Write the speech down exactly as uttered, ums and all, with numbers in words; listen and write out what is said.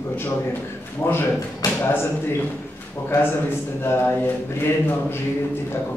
Koje čovjek može pokazati. Pokazali ste da je vrijedno živjeti kako.